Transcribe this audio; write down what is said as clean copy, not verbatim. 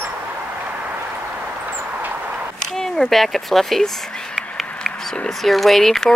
And we're back at Fluffy's. She was here waiting for